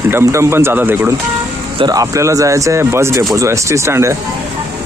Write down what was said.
टमटम पण जातात इकडून. तर आपल्याला जायचं आहे बस डेपो, जो ST stand आहे.